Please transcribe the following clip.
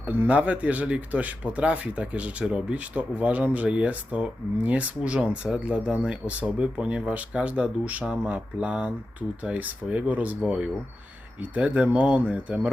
Nawet jeżeli ktoś potrafi takie rzeczy robić, to uważam, że jest to niesłużące dla danej osoby, ponieważ każda dusza ma plan tutaj swojego rozwoju i te demony, te